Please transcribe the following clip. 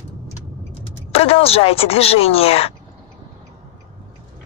Продолжайте движение.